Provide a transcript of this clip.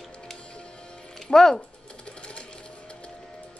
Wow.